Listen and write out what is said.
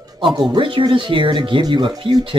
Uncle Richard is here to give you a few tips.